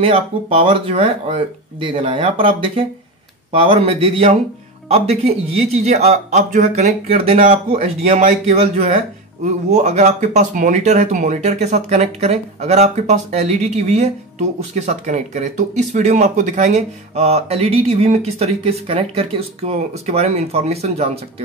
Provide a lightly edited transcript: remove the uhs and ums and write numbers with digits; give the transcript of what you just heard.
में आपको पावर जो है दे देना है। यहाँ पर आप देखें पावर मैं दे दिया हूँ। अब देखिए ये चीजें आप जो है कनेक्ट कर देना आपको। HDMI cable जो है वो अगर आपके पास मॉनिटर है तो मॉनिटर के साथ कनेक्ट करें, अगर आपके पास LED TV है तो उसके साथ कनेक्ट करें। तो इस वीडियो में आपको दिखाएंगे LED TV में किस तरीके से कनेक्ट करके उसके बारे में इंफॉर्मेशन जान सकते हो।